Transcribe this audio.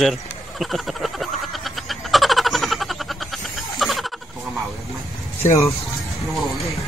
Sir. Sino? Yung Rolly.